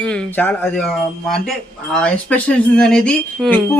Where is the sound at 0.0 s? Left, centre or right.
Centre.